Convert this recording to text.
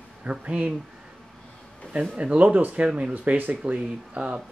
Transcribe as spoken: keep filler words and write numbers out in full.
Her pain, and, and the low-dose ketamine was basically uh,